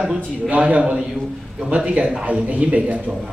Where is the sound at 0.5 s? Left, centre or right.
Right.